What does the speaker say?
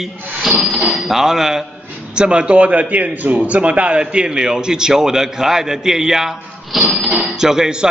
然后呢，这么多的电阻，这么大的电流，去求我的可爱的电压，就可以算。